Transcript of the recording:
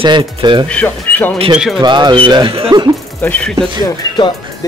Sette? Che palle. La citazione.